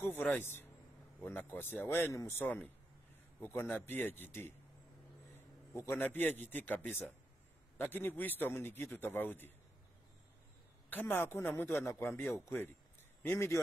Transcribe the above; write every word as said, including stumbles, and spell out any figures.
Mtukufu Rais, unakosea. Wewe ni msomi, uko na P H D, uko na P H D kabisa, lakini wisdom ni kitu tofauti. Kama hakuna mtu anakuambia ukweli, mimi ndio.